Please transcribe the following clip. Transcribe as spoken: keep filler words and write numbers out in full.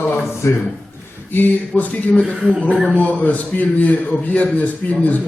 З цим. І оскільки ми таку робимо е, спільні об'єднання, спільні.